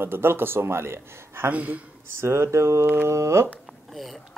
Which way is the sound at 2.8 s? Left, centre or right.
Right.